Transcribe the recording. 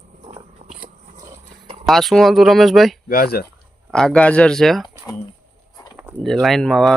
આ શું હતું રમેશભાઈ? ગાજર. આ ગાજર છે જે લાઈનમાં.